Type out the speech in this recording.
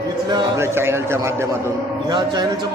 इथल्या आपल्या चॅनलच्या माध्यमातून. ह्या चॅनलच्या.